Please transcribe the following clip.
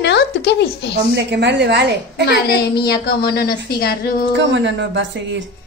¿No? ¿Tú qué dices? Hombre, qué más le vale. Madre mía, cómo no nos siga Ruth. ¿Cómo no nos va a seguir?